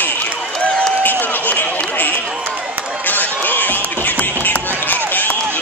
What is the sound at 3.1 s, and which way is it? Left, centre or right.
Music, left.